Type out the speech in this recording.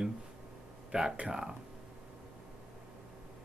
.com.